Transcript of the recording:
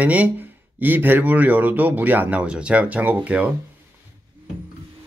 이 밸브를 열어도 물이 안 나오죠. 제가 잠궈 볼게요.